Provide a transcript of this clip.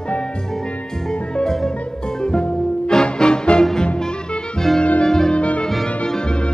(no speech)